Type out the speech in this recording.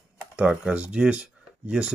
Так, а здесь, если